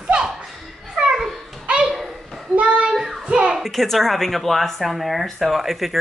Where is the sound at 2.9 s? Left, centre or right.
Centre.